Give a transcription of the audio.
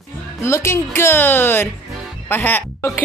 Looking good. My hat. Okay.